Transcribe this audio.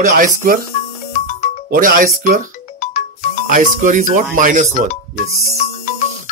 What is I square? What is I square? I square is what? Minus 1. Yes.